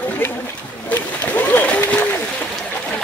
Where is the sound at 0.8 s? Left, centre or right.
Left.